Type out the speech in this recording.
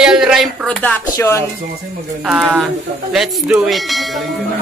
Royal Rhyme Production. Let's do it.